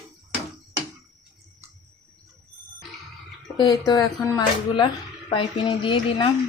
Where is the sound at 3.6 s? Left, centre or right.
Centre.